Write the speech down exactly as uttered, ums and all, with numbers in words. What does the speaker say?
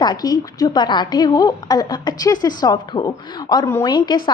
ताकि जो पराठे हो अच्छे से सॉफ्ट हो। और मोए के साथ।